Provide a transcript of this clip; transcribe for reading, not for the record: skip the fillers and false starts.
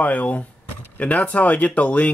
And that's how I get the link.